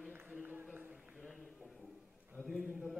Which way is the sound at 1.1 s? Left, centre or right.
Centre.